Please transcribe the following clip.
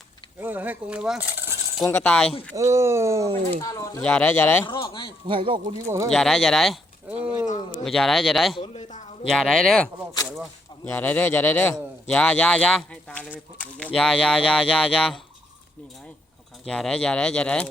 เออให้กรงเลยวะ กรงกระต่าย เออ อย่าได้อย่าได้ ให้ลอกกูดีกว่าเฮ้ย อย่าได้อย่าได้ เออ อย่าได้อย่าได้อย่าได้เด้อ เขาลอกสวยวะ อย่าได้เด้ออย่าได้เด้ออย่าอย่าอย่า ให้ตาเลย อย่าอย่าอย่าอย่าอย่า นี่ไงเขาขัง อย่าได้อย่าได้อย่าได้